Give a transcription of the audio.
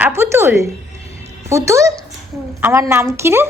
পুতুল, পুতুল, আমার নাম কি রে?